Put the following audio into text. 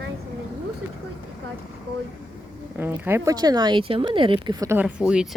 Між гусочкою і качечкою. Хай починається. У мене рибки фотографуються.